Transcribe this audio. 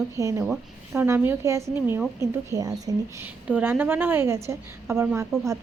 খেয়ে নেবো, কারণ আমিও খেয়ে আসিনি, মেয়েও কিন্তু খেয়ে আসেনি। তো রান্নাবান্না হয়ে গেছে, আবার মাকেও ভাত।